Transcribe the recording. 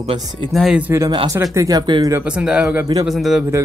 बस इतना ही इस वीडियो में। आशा रखते हैं कि आपको ये वीडियो पसंद आया होगा। वीडियो पसंद आया तो वीडियो।